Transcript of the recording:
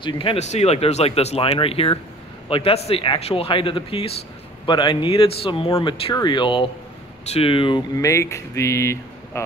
So you can kind of see like there's like this line right here. Like that's the actual height of the piece, but I needed some more material to make the